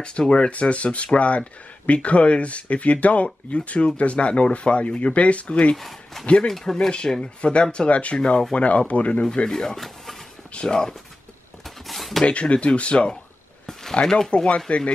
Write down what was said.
To where it says subscribed, because if you don't, YouTube does not notify you. You're basically giving permission for them to let you know when I upload a new video. So make sure to do so. I know for one thing, they